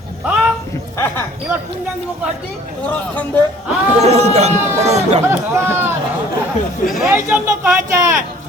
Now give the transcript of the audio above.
হ্যাঁ, এবার কোন গান দিব কয়েকটি? করস খান দে। এই জন্য কয়েছে।